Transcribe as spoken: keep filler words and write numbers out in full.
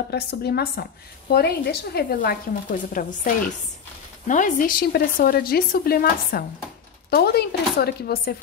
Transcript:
Para sublimação. Porém, deixa eu revelar aqui uma coisa para vocês. Não existe impressora de sublimação. Toda impressora que você